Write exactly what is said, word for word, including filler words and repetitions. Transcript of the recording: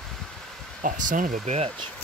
Oh, son of a bitch.